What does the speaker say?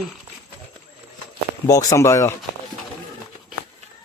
Box सांभाळायला.